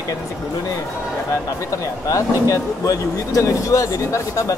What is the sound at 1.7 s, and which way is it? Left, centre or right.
Speech, left.